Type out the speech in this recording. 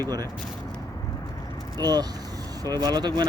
করে। তো সবাই ভালো থাকবেন।